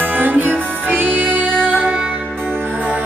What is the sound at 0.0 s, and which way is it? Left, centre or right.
Music, right.